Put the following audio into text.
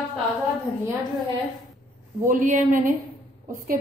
ताज़ा धनिया जो है वो लिया है मैंने। उसके।